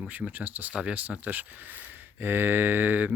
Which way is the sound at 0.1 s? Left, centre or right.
Right.